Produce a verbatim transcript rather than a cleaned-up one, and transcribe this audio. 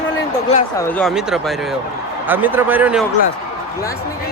લઈને તો ગ્લાસ આવે. જો આ મિત્ર પાર્યો એવો, આ મિત્ર પાર્યો ને એવો ગ્લાસ. ગ્લાસની.